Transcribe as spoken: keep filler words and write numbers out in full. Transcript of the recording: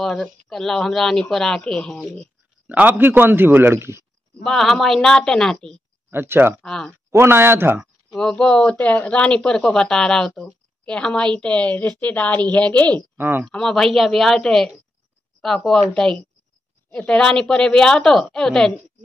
और कल हम रानीपुरा के हैं। आपकी कौन थी वो लड़की? बा हमारी नाते नाती। अच्छा। हाँ। कौन आया था? वो वो ते रानीपुर को बता रहा हो तो कि हमारी ते रिश्तेदारी है गे। हाँ। हमारा भैया ब्याह ते का को उते ते रानीपुर ब्याह तो ए उते।